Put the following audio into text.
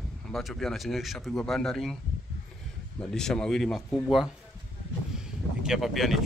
Ambacho pia na chenyewe kishapigwa bandering, madirisha mawili makubwa. Hiki hapa pia ni.